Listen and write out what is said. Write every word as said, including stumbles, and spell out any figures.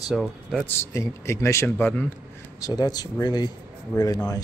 So that's ignition button. So that's really, really nice.